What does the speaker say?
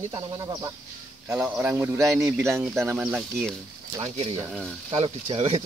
Ini tanaman apa, Pak? Kalau orang Madura ini bilang tanaman langkir. Langkir ya. Kalau di Jawa itu